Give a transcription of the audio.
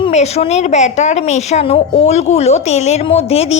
বেসনের ব্যাটার মেশানো ওলগুলো তেলের মধ্যে দিয়ে।